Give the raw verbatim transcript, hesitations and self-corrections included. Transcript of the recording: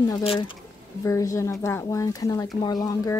Another version of that one, kind of like more longer.